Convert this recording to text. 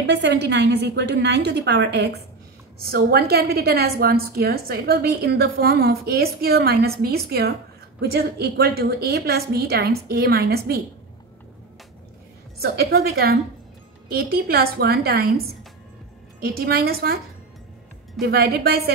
By 79 is equal to 9 to the power x. So 1 can be written as 1 square. So it will be in the form of a square minus b square, which is equal to a plus b times a minus b. So it will become 80 plus 1 times 80 minus 1 divided by